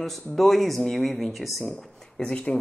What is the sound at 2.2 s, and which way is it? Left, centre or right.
Speech, left.